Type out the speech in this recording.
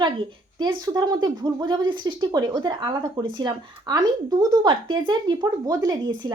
আগে তেজ সুধার মধ্যে ভুল বোঝাবুঝি সৃষ্টি করে ওদের আলাদা করেছিলাম। আমি দুবার তেজের রিপোর্ট বদলে দিয়েছিলাম।